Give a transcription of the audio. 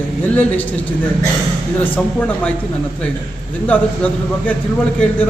ಎಲ್ಲೆಲ್ಲಿ ಎಷ್ಟೆಷ್ಟಿದೆ, ಇದರ ಸಂಪೂರ್ಣ ಮಾಹಿತಿ ನನ್ನ ಹತ್ರ ಇದೆ. ಅದರಿಂದ ಅದ್ರ ಬಗ್ಗೆ ತಿಳುವಳಿಕೆ ಇಲ್ಲದಿರೋ.